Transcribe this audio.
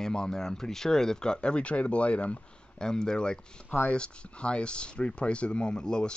Name on there. I'm pretty sure they've got every tradable item, and they're like highest street price at the moment, lowest.